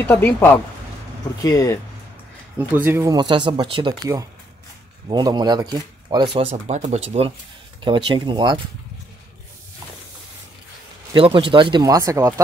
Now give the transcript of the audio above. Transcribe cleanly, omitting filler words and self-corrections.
Tá bem pago, porque inclusive eu vou mostrar essa batida aqui, ó. Vamos dar uma olhada aqui. Olha só essa baita batidona que ela tinha aqui no lado. Pela quantidade de massa que ela tá.